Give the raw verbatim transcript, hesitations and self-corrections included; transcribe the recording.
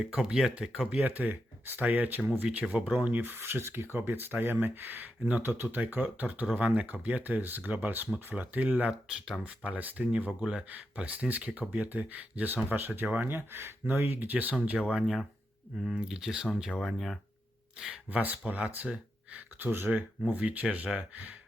Kobiety, kobiety stajecie, mówicie w obronie wszystkich kobiet stajemy, no to tutaj ko- torturowane kobiety z Global Sumud Flotilla, czy tam w Palestynie w ogóle palestyńskie kobiety, gdzie są wasze działania? No i gdzie są działania, mm, gdzie są działania was, Polacy, którzy mówicie, że